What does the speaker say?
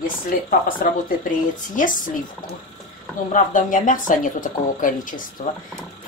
Если папа с работы приедет, съест сливку. Ну, правда, у меня мяса нету такого количества.